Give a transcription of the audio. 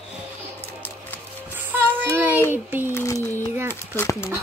Hurry! Maybe that Pokemon.